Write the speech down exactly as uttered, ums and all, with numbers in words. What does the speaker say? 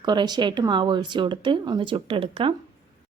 കുറേശ്ശെയായിട്ട് മാവ് ഒഴിച്ചു കൊടുത്ത് ഒന്ന് ചുട്ടെടുക്കാം.